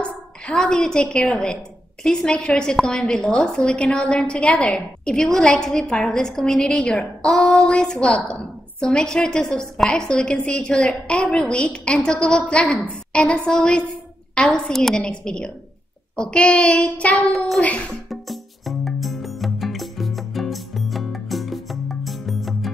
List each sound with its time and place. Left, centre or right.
0.0 s a woman's voice: centre
18.1 s music: centre